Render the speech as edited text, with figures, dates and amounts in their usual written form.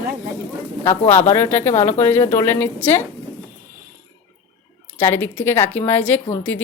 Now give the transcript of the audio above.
কাকু আবারও এটাকে ভালো করে যে ডলে নিচ্ছে। চারিদিক থেকে কাকিমায় যে খুন্তি।